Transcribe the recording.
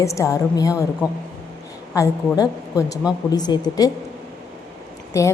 Taste அருமையாக இருக்கும். அது கூட கொஞ்சமாக புளி சேர்த்துட்டு.